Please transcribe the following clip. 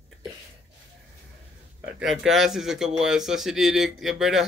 That grass is like a boy, so she did it, your brother.